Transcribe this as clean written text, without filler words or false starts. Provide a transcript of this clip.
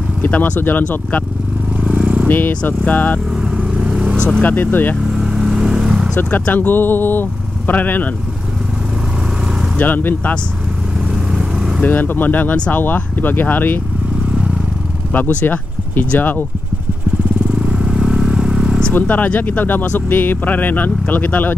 Kita masuk jalan shortcut. Ini shortcut itu ya. Shortcut Canggu Pererenan. Jalan pintas dengan pemandangan sawah di pagi hari. Bagus ya, hijau. Sebentar aja kita udah masuk di Pererenan. Kalau kita lewat